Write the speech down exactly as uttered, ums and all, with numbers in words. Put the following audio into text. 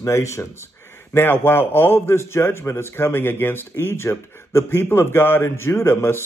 Nations. Now, while all of this judgment is coming against Egypt, the people of God in Judah must